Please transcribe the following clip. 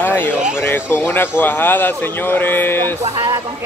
Ay, hombre, con una cuajada, señores. Con cuajada, con